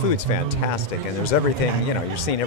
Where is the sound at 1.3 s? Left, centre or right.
Left.